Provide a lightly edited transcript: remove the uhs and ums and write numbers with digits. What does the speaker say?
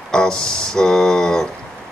Аз.